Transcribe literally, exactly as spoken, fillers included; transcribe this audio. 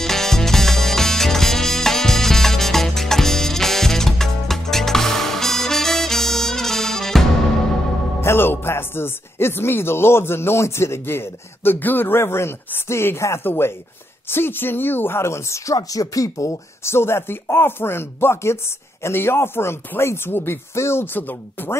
Hello, pastors. It's me, the Lord's anointed again, the good Reverend Stig Hathaway, teaching you how to instruct your people so that the offering buckets and the offering plates will be filled to the brim.